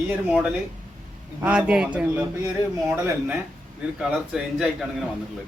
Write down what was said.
ഈ ഒരു മോഡല് ആദ്യമായിട്ടാണ്. അപ്പൊ ഈ ഒരു മോഡൽ തന്നെ ഇതിൽ കളർ ചേഞ്ച് ആയിട്ടാണ് ഇങ്ങനെ വന്നിട്ടുള്ളത്.